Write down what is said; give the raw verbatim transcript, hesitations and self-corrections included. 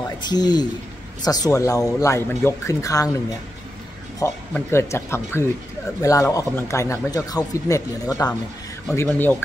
ที่สัดส่วนเราไหล่มันยกขึ้นข้างหนึ่งเนี่ย เพราะมันเกิดจากผังผืดเวลาเราออกกำลังกายหนักไม่ว่าจะเข้าฟิตเนสหรืออะไรก็ตามเนี่ยบางทีมันมีโอกาส